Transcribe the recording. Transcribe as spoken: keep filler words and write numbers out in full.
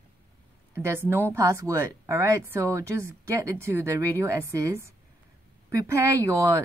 There's no password, all right? So just get into the RadioAssist, prepare your